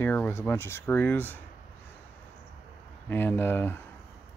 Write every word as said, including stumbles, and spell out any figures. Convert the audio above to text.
Here with a bunch of screws and uh,